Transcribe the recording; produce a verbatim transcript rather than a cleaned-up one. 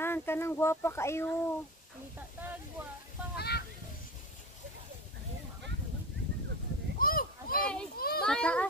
Kanang gwapa kaayo. Sa taas.